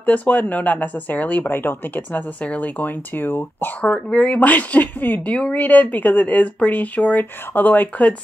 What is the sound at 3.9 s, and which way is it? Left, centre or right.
Speech, centre.